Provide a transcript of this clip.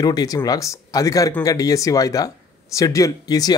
Teaching blogs అధికారికంగా DSC వాయిదా schedule EC.